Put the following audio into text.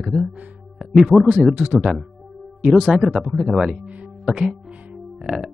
కదా, మీ ఫోన్ కోసం ఎదురు చూస్తుంటాను. ఈరోజు సాయంత్రం తప్పకుండా కలవాలి. ఓకే?